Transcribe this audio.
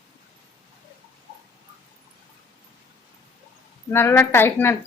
நல்லா டைட்னட்.